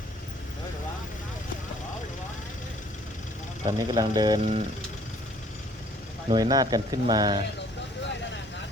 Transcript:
ตอนนี้กำลังเดิน หน่วยนาฏกันขึ้นมา